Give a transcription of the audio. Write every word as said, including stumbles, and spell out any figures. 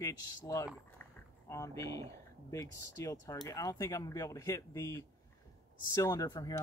H slug on the big steel target. I don't think I'm gonna be able to hit the cylinder from here.